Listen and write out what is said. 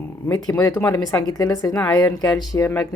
मेथीमध्ये तुम्हाला मी सांगितलेलंच आहे ना, आयर्न, कॅल्शियम,